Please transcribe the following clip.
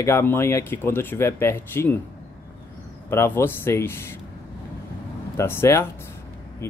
Pegar a mãe aqui quando eu estiver pertinho pra vocês. Tá certo?